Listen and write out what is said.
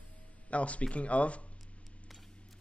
Now, speaking of